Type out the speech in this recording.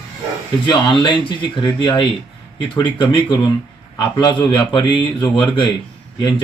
ही जी ऑनलाईनची जी खरेदी आहे ही थोडी कमी करून आपला जो व्यापारी जो वर्ग आहे यांच्या.